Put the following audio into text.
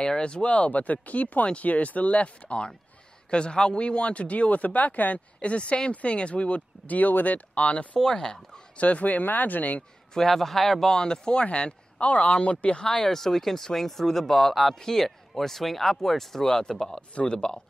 As well, but the key point here is the left arm, because how we want to deal with the backhand is the same thing as we would deal with it on a forehand. So if we're imagining, if we have a higher ball on the forehand, our arm would be higher so we can swing through the ball up here or swing upwards throughout the ball, through the ball.